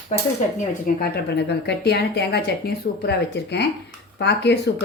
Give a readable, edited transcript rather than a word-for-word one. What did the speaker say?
Special chutney வச்சுருக்கேன், காட்டுற பாருங்க. கட்டியான தேங்காய் சட்னியும் சூப்பராக வச்சுருக்கேன். பார்க்கவே சூப்பர்.